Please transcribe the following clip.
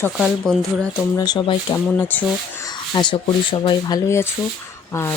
সকাল বন্ধুরা, তোমরা সবাই কেমন আছো? আশা করি সবাই ভালোই আছো। আর